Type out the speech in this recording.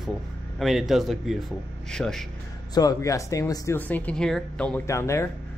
I mean, it does look beautiful. Shush. So we got stainless steel sink in here. Don't look down there.